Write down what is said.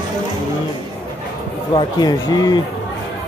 Joaquim Angi.